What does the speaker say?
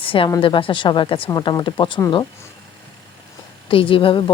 আমাদের বাসার সবার কাছে মোটামুটি পছন্দ। তো এই যেভাবে।